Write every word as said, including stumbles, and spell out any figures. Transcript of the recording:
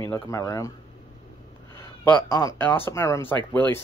Mean, look at my room. But, um, and also my room's, like, really